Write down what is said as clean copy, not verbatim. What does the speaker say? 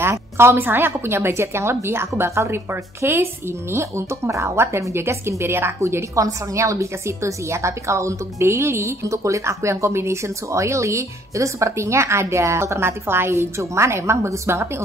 Kalau misalnya aku punya budget yang lebih, aku bakal repurchase ini untuk merawat dan menjaga skin barrier aku. Jadi concernnya lebih ke situ sih ya. Tapi kalau untuk daily, untuk kulit aku yang combination to oily, itu sepertinya ada alternatif lain. Cuman emang bagus banget nih.